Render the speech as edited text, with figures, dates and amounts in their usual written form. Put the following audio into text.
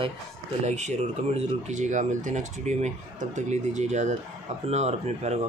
तो like, share और comment ज़रूर कीजिएगा। मिलते हैं नेक्स्ट वीडियो में, तब तक ले दीजिए इजाज़त। अपना और अपने प्यारों का।